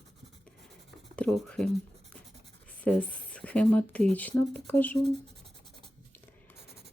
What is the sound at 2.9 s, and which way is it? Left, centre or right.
Speech, centre.